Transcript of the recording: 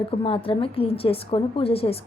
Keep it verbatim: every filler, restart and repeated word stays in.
మాత్రమే క్లీన్ చేసుకొని పూజ చేసుకో.